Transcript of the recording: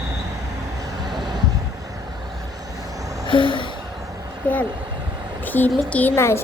เพื่อน ทีมเมื่อกี้นาย